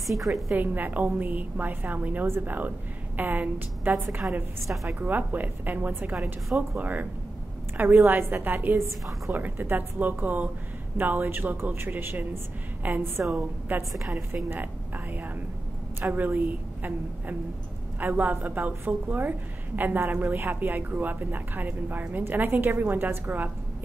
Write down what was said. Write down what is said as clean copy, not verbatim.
Secret thing that only my family knows about. And that's the kind of stuff I grew up with. And once I got into folklore, I realized that that is folklore, that that's local knowledge, local traditions. And so that's the kind of thing that I really love about folklore, and that I'm really happy I grew up in that kind of environment. And I think everyone does grow up.